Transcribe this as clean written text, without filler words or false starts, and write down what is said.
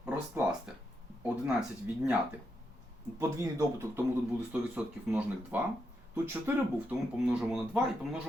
Розкласти 11 відняти. Подвійний добуток, тому тут буде 100% множник 2. Тут 4 був, тому помножимо на 2 і помножимо.